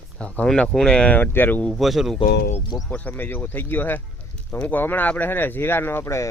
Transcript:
ઘઉંના ખૂણે અત્યારે ઊભો છું, હું કહું બપોર સમય જેવો થઈ ગયો છે, તો હું કહું હમણાં આપણે છે ને જીરાનો આપણે.